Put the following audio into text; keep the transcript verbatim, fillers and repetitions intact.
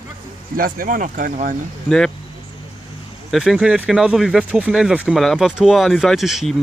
Die lassen immer noch keinen rein, ne? Nee. Deswegen können jetzt genauso wie Westhofen Ensas gemacht hat, einfach das Tor an die Seite schieben.